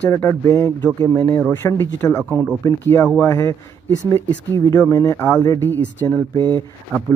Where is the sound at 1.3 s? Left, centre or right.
Centre.